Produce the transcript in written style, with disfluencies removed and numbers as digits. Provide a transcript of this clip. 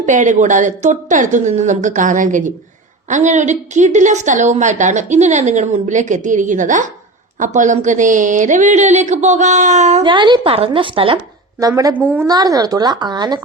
പേടി കൂടാതെ തൊട്ടടുത്ത് നിന്ന് നമുക്ക് കാണാൻ കഴിയും. അങ്ങനെ ഒരു കിടില സ്ഥലവുമായിട്ടാണ് ഇന്ന് ഞാൻ നിങ്ങളുടെ മുൻപിലേക്ക് എത്തിയിരിക്കുന്നത്. അപ്പോൾ നമുക്ക് നേരെ വീഡിയോയിലേക്ക് പോകാം. ഞാൻ ഈ പറഞ്ഞ സ്ഥലം നമ്മുടെ മൂന്നാറിനടുത്തുള്ള.